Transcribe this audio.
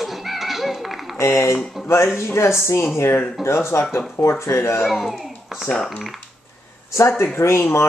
And but as you just seen here, those like the portrait something. It's like the green.